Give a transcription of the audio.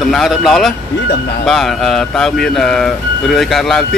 ដំណើរទៅដល់ ពីដំណើរ បាទតើមានរឿងកើតឡើង។